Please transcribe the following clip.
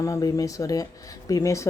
Bhimeswari.